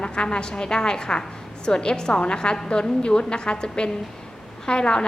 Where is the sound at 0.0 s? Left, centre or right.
Left.